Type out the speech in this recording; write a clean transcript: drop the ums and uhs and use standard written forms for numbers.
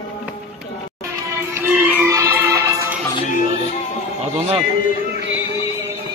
Adonal.